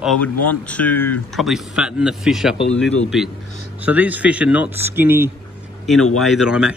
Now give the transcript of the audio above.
I would want to probably fatten the fish up a little bit. So these fish are not skinny in a way that I'm